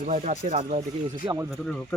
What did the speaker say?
রাজবাড়িটা আছে, রাজবাড়ি থেকে এসেছি, আমার ভেতরে ঢুকতে।